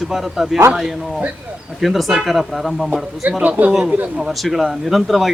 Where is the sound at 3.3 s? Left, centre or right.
Right.